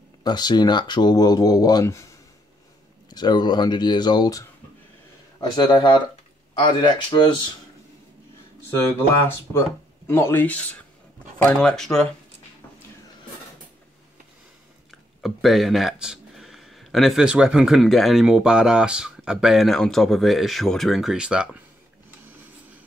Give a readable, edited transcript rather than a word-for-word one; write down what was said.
That's seen actual World War I. It's over 100 years old. I said I had added extras. So the last but not least, final extra, a bayonet. And if this weapon couldn't get any more badass, a bayonet on top of it is sure to increase that.